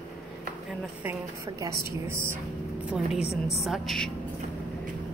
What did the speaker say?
And a thing for guest use, floaties and such.